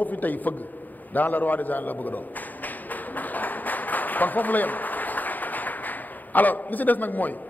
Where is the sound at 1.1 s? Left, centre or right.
Left.